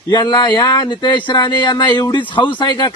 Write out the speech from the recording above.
यांना, या नितेश राणे यांना एवढीच हौस आहे का?